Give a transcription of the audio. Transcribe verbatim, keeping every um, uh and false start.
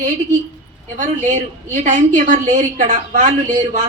డేట్కి ఎవరు లేరు, ఈ టైంకి ఎవరు లేరు, ఇక్కడ వాళ్ళు లేరు.